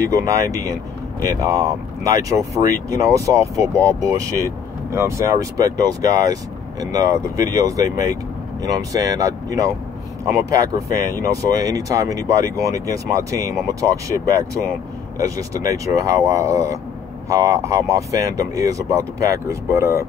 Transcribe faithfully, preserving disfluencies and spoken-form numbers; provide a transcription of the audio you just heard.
Eagle ninety and, and um, Nitro Freak. You know, it's all football bullshit. You know what I'm saying? I respect those guys and uh, the videos they make. You know what I'm saying? I, you know, I'm a Packer fan, you know, so anytime anybody going against my team, I'm gonna talk shit back to them. That's just the nature of how I, uh, how I, how my fandom is about the Packers. But uh,